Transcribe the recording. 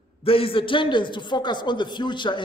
There is a tendency to focus on the future.